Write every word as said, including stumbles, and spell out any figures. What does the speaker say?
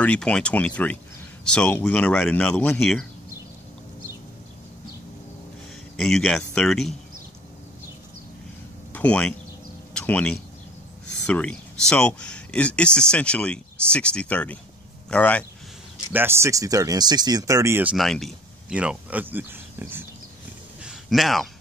thirty point two three. So we're gonna write another one here. And you got thirty point two three. So it's, it's essentially sixty thirty. All right. That's sixty thirty. And sixty and thirty is ninety, you know. Now,